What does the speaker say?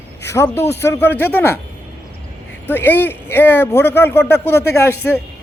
শব্দ উচ্চারণ করা যেত না। তো এই ভোকাল কর্ডটা কোথা থেকে আসছে?